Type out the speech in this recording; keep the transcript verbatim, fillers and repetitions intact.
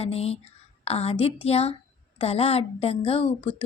అని ఆదిత్య తల అడ్డంగా ఊపుతూ.